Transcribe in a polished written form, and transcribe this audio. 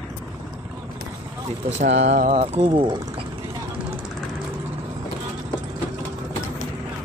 Dito sa kubo.